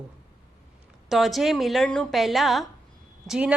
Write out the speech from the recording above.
તોજે મિલણનું પહેલાં. જીના.